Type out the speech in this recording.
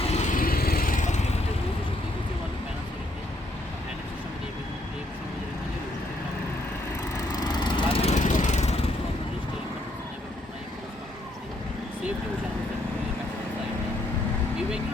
Company registration తీసేసే వాళ్ళు Panasonic handle system ఇది ఏ విషయంలో జరిగిందని రివర్స్ కెమెరా కూడా ఉంది. స్టీరింగ్ కంట్రోల్స్ అనేవి ఉన్నాయి, క్రూజ్ కంట్రోల్ ఉంది. సేఫ్టీ విషయానికి వస్తే 2 ఎయిర్ బ్యాగ్స్ వస్తాయండి. ఈ వెహికల్.